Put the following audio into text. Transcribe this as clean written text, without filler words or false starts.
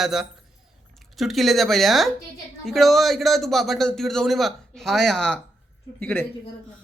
आता चुटकीले द्या पहिले. हा, इकडे हो, इकडे हो तू बा, बटन तिकडे जाऊ नये बा. हाय हा, इकडे.